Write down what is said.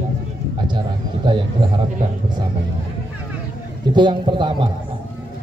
Acara kita yang kita harapkan bersama ini. Itu yang pertama.